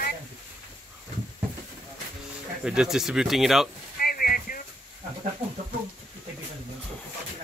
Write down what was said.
We're just distributing it out.